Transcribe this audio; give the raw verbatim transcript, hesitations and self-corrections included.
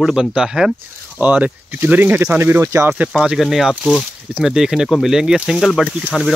गुड़ बनता है। और जो टिलरिंग है किसान वीरों, चार से पाँच गन्ने आपको इसमें देखने को मिलेंगे। सिंगल बड की किसान वीरों।